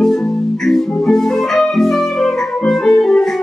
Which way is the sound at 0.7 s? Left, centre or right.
Centre.